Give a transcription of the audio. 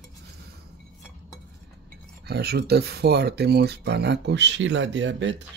Ajută foarte mult spanacul și la diabet.